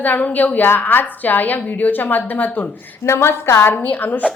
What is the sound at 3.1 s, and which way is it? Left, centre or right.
Speech, left.